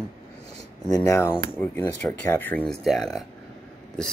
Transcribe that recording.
And then now we're going to start capturing this data. This